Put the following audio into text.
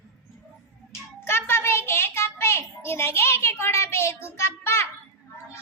ಕಪ್ಪ ಬೇಕೇ ಕಪ್ಪೆ, ನಿನಗೇಕೆ ಕೊಡಬೇಕು ಕಪ್ಪ?